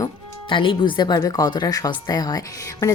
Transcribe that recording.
তাহলেই বুঝতে পারবে কতটা সস্তায় হয়। মানে।